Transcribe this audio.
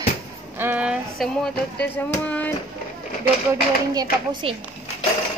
Semua total semua RM22.40.